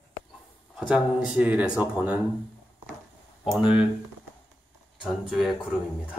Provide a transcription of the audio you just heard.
화장실에서 보는 오늘 전주의 구름입니다.